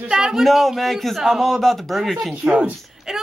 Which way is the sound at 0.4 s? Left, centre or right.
Centre.